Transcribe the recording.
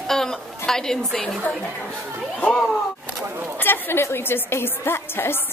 I didn't say anything. Definitely just aced that test.